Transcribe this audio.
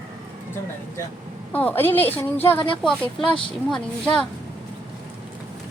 Unsa man na ninja? Oh, ay dili siya ninja kani ako kay Flash, imuha ninja.